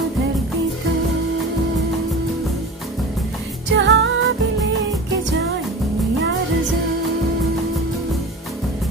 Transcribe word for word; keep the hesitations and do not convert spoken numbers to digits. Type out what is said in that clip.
धरती तू, जहाँ भी लेके जाए आरज़ू।